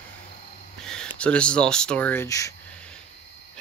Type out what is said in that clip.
So this is all storage.